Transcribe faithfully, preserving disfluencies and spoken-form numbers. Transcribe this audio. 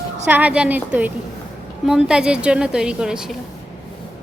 শাহজাহানের তৈরি, মমতাজের জন্য তৈরি করেছিল।